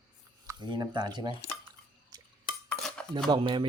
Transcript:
นี่น้ำตาลใช่ไหม แล้วบอกแม่ไม่